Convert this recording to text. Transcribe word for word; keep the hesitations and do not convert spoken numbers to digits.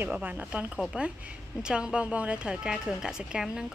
អីវ៉ាន់អត់ទាន់គ្រប់ណាអញ្ចឹងបងបងដែលត្រូវការគ្រឿងកសិកម្មហ្នឹង។